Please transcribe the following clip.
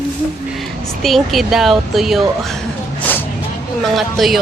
Stinky daw, tuyo. Yung mga tuyo.